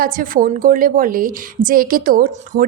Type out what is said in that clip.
কাছে ফোন করলে বলে যে একে তো।